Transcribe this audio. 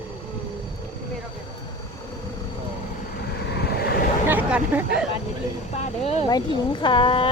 กัน ป้าเด้อ ไม่ทิ้งค่ะ